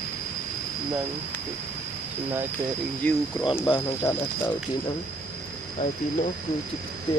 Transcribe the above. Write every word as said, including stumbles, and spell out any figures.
នឹងចំណាយពេលយូរគ្រាន់បើក្នុងការដែលទៅទីហ្នឹងហើយទីនោះគឺជាផ្ទះ។